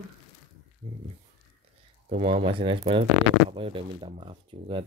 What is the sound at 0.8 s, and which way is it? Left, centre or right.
Speech, centre.